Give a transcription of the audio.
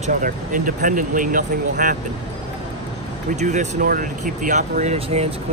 Each other. Independently, nothing will happen. We do this in order to keep the operator's hands clean.